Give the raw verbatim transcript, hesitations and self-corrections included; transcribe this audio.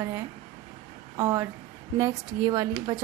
है। और नेक्स्ट ये वाली।